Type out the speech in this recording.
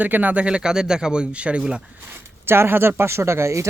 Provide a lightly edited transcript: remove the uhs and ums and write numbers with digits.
না দেখালে কাদের দেখাবো এই শাড়িগুলা? 4500 টাকা। এটা।